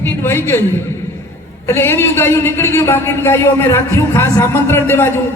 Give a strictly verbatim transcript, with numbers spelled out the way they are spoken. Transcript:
વહી ગઈ, એટલે એવી ગાયું નીકળી ગયું, બાકીની ગાયો અમે રાખ્યું. ખાસ આમંત્રણ દેવા જવું.